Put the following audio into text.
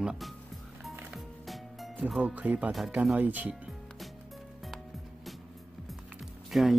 了。最后可以把它粘到一起，这样。